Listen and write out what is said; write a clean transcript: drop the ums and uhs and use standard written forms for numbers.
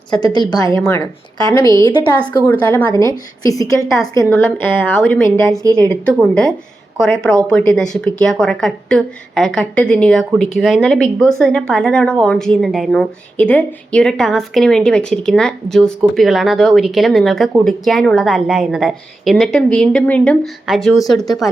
സത്യത്തിൽ ഭയമാണ്. കാരണം ഏത് ടാസ്ക് കൊടുത്താലും അതിനെ ഫിസിക്കൽ ടാസ്ക് എന്നുള്ള ആ ഒരു മെൻറ്റാലിറ്റിയിൽ എടുത്തുകൊണ്ട് കുറേ പ്രോപ്പർട്ടി നശിപ്പിക്കുക, കുറേ കട്ട് കട്ട് തിന്നുക, കുടിക്കുക. ഇന്നലെ ബിഗ് ബോസ് തന്നെ പലതവണ വോൺ ചെയ്യുന്നുണ്ടായിരുന്നു, ഇത് ഈ ഒരു ടാസ്കിന് വേണ്ടി വെച്ചിരിക്കുന്ന ജ്യൂസ് കുപ്പികളാണ്, അത് ഒരിക്കലും നിങ്ങൾക്ക് കുടിക്കാനുള്ളതല്ല എന്നത്. എന്നിട്ടും വീണ്ടും വീണ്ടും ആ ജ്യൂസ് എടുത്ത്.